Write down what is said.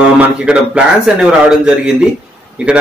మనకి ఇక్కడ ప్లాన్స్ అనేవి రావడం జరిగింది. ఇక్కడ.